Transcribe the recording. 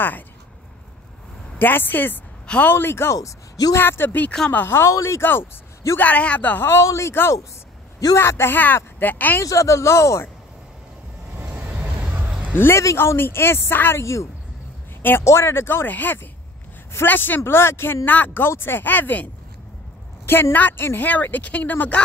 That's his Holy Ghost. You have to become a Holy Ghost. You got to have the Holy Ghost. You have to have the angel of the Lord living on the inside of you in order to go to heaven. Flesh and blood cannot go to heaven, cannot inherit the kingdom of God.